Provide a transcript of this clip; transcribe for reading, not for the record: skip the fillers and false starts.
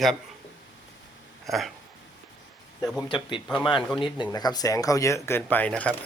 ครับ อ่ะ เดี๋ยวผมจะปิดผ้าม่านเขานิดหนึ่งนะครับ แสงเข้าเยอะเกินไปนะครับ